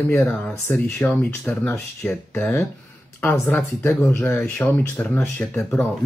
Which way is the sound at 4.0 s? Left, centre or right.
Left.